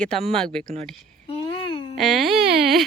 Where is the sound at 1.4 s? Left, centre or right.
Centre.